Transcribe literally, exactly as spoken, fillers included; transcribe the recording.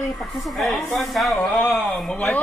哎，关头哦，冇位。